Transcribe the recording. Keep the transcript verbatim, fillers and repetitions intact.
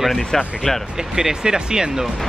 Aprendizaje, claro. Es crecer haciendo.